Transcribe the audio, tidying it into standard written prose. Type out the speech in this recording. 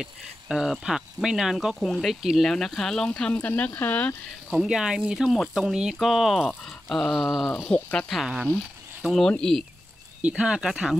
ผักไม่นานก็คงได้กินแล้วนะคะ ลองทำกันนะคะ ของยายมีทั้งหมดตรงนี้ก็6กระถาง ตรงโน้นอีก 5กระถาง